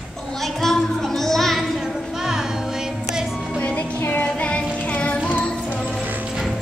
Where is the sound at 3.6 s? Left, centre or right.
Left.